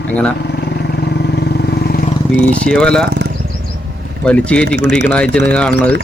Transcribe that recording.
അങ്ങനെ വീശിയ വല വലിച്ചു കയറ്റിക്കൊണ്ടിരിക്കണ ആഴ്ചയാണ് കാണുന്നത്.